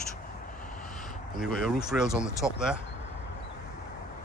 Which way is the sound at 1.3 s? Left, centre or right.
Centre.